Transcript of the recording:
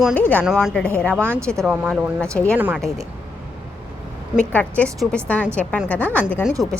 ఇది unwanted hair, అవాంఛిత రోమాలు ఉన్న చెయ్యి అనమాట. ఇది మీకు కట్ చేసి చూపిస్తానని చెప్పాను కదా, అందుకని చూపిస్తాను.